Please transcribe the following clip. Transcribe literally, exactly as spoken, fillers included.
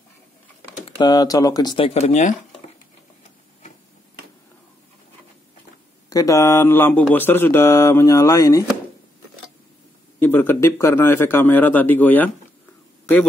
Kita colokin stekernya. Oke, dan lampu booster sudah menyala ini. Ini berkedip karena efek kamera tadi goyang. Oke.